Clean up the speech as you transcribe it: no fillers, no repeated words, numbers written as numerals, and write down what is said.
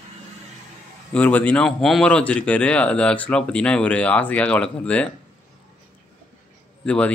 இவர் பார்த்தீங்கன்னா ஹோமரும் வச்சுருக்காரு. அது ஆக்சுவலாக பார்த்தீங்கன்னா இவர் ஆசைக்காக வளர்க்குறது. இது.